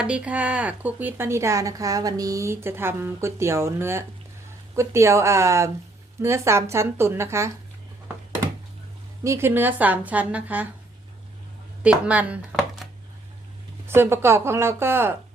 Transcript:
สดีค่ะ Cook with วนิดานะคะ วันนี้จะทำก๋วยเตี๋ยวเนื้อ ก๋วยเตี๋ยว เนื้อสามชั้นตุ๋นนะคะ นี่คือเนื้อสามชั้นนะคะ ติดมัน ส่วนประกอบของเราก็